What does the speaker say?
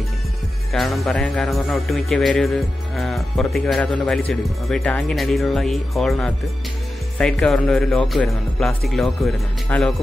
കാരണം പറയാൻ കാരണം എന്ന് പറഞ്ഞാൽ ഒട്ടുമിക്ക പേരും ഇത് പുറത്തേക്ക് വരാത്തതുകൊണ്ട് വലിച്ചെടുക്കും. അപ്പോൾ ഈ ടാങ്കിനടിയിലുള്ള ഈ ഹോളിനകത്ത് സൈഡ് കവറിന്റെ ഒരു ലോക്ക് വരുന്നുണ്ട്, പ്ലാസ്റ്റിക് ലോക്ക് വരുന്നുണ്ട്. ആ ലോക്ക്.